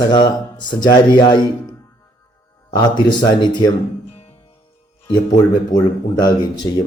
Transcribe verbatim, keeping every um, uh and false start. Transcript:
സഹ സഞ്ചാരിയായി ആ തിരുസാന്നിധ്യം എപ്പോഴും എപ്പോഴും ഉണ്ടാകുകയും ചെയ്യും.